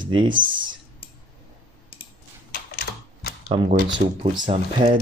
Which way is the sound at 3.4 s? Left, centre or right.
Right.